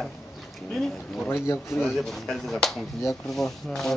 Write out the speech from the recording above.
Nini? Ora jakuri. Jakuri.